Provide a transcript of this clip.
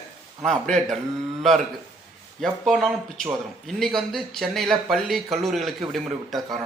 ஆனால் அப்படியே டல்லாக இருக்குது. எப்போனாலும் பிச்சு உதறும். இன்றைக்கி வந்து சென்னையில் பள்ளி கல்லூரிகளுக்கு விடுமுறை விட்ட காரணம்.